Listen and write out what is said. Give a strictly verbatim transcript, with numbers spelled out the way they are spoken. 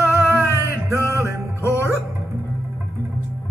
Darling Cora.